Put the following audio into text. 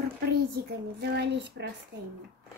Сюрпризиками, завались просто ими.